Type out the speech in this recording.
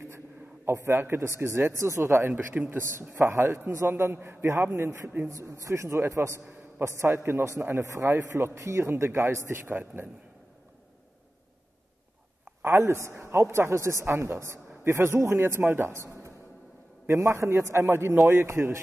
Auf Werke des Gesetzes oder ein bestimmtes Verhalten, sondern wir haben inzwischen so etwas, was Zeitgenossen eine frei flottierende Geistigkeit nennen. Alles, Hauptsache es ist anders. Wir versuchen jetzt mal das. Wir machen jetzt einmal die neue Kirche.